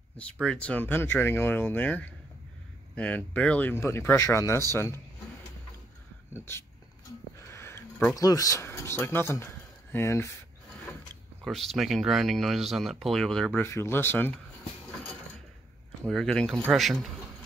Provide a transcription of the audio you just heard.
I sprayed some penetrating oil in there and barely even put any pressure on this, and it's broke loose, just like nothing. And of course it's making grinding noises on that pulley over there, but if you listen, we are getting compression.